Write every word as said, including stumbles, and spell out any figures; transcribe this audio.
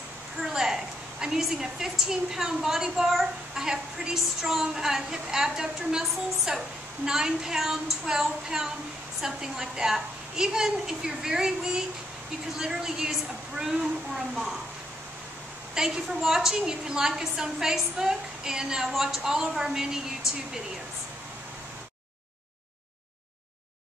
Per leg. I'm using a fifteen pound body bar. I have pretty strong uh, hip abductor muscles, so nine pound, twelve pound, something like that. Even if you're very weak, you could literally use a broom or a mop. Thank you for watching. You can like us on Facebook and uh, watch all of our many YouTube videos.